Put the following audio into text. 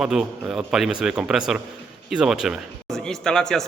Odpalimy sobie kompresor i zobaczymy. Instalacja.